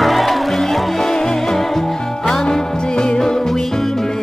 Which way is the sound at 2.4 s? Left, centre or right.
Left.